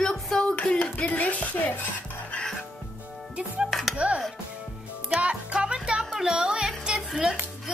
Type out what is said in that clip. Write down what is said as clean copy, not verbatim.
Looks so delicious. This looks good. Comment down below if this looks good.